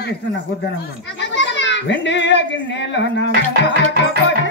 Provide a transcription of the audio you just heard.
కృష్ణ నాకు వద్దనమ్మ. వెండి గిన్నెలో నా.